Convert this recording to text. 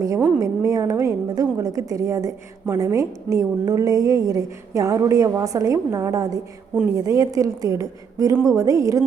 மிகவும் மென்மையானவன் என்பது உங்களுக்கு தெரியாது. மனமே, நீ உன்னுள்ளேயே இரு. யாருடைய வாசலையும் நாடாதே. உன் இதயத்தில் தேடு. விரும்புவதை.